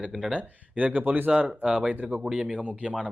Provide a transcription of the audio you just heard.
இருக்கின்றன. இதற்கு போலீசார் வைத்திருக்கக்கூடிய மிக முக்கியமான